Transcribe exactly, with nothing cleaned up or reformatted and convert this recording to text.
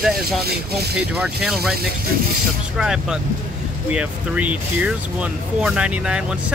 That is on the homepage of our channel, right next to the subscribe button. We have three tiers, one four ninety-nine, one.